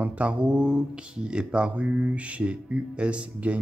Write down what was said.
Un tarot qui est paru chez US Game.